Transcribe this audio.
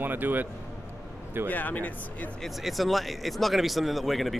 Want to do it, do it. Yeah, I mean, it's not going to be something that we're going to be